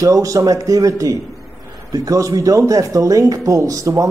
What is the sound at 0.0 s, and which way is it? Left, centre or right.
Speech, right.